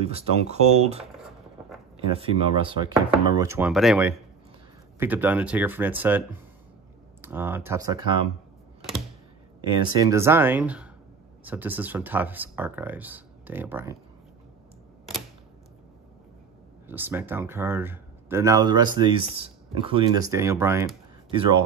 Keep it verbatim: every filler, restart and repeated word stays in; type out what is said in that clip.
A Stone Cold and a female wrestler. I can't remember which one, but anyway, picked up the Undertaker from that set, uh, Topps dot com. And the same design, except this is from Topps Archives, Daniel Bryan. There's a SmackDown card. Then now the rest of these, including this Daniel Bryan, these are all